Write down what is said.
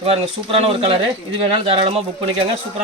பாருங்க, சூப்பரான ஒரு கலரு. இது வேணாலும் தாராளமாக புக் பண்ணிக்கோங்க. சூப்பரான.